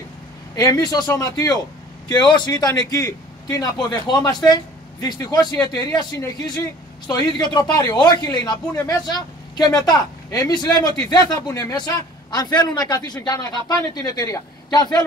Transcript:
Εμείς ως σωματείο και όσοι ήταν εκεί την αποδεχόμαστε. Δυστυχώς η εταιρεία συνεχίζει στο ίδιο τροπάριο. Όχι, λέει, να μπουνε μέσα και μετά. Εμείς λέμε ότι δεν θα μπουνε μέσα αν θέλουν να καθίσουν και αν αγαπάνε την εταιρεία. Και αν θέλουν.